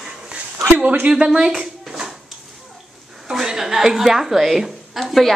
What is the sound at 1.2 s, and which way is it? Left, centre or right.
Dishes, centre.